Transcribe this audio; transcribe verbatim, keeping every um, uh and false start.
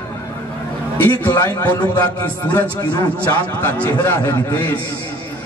एक लाइन बोलूंगा कि सूरज की रूह चांद का चेहरा है रितेश।